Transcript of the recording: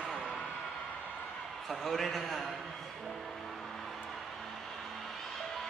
ขอโทษด้วยนะครับ